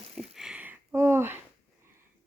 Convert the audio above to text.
โอ้ย